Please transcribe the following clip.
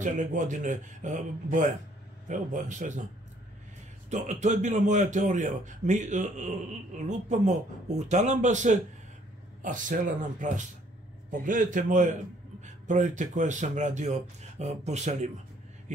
Cele godine Bojan. Evo Bojan sve zna. To je bila moja teorija. Mi lupamo u talambase, a sela nam prazna. Pogledajte moje projekte koje sam radio po selima.